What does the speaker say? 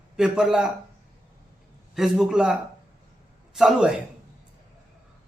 पेपरला, फेसबुकला चालू आहे.